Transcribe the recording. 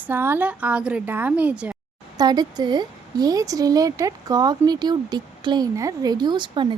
ஆகிற டேமேஜை தடுத்து age related cognitive டிக்ளைனை reduce பண்ணுது.